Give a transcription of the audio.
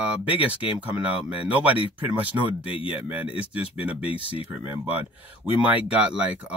Biggest game coming out, man. Nobody pretty much know the date yet, man. It's just been a big secret, man. But we might got like